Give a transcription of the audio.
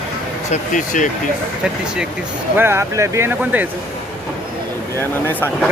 3631. 3631. बरं, आपल्या बियाणं कोणतं यायचं? बियाणं नाही सांगता.